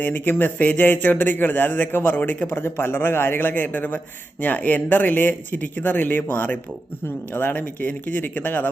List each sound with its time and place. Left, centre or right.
0.0 s speech: left